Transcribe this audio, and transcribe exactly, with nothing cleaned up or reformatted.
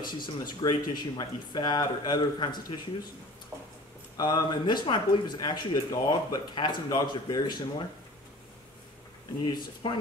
You see some of this gray tissue might be fat or other kinds of tissues. Um, and this one, I believe, is actually a dog, but cats and dogs are very similar. And you, it's important.